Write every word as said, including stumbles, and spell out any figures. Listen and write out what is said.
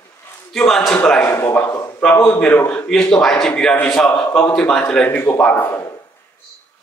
त्यो मान्छेको लागि उपवास गर्नु। प्रभु मेरो यस्तो भाइ चाहिँ बिरामी छ, प्रभु त्यो मान्छेलाई निको पार्नु पर्यो।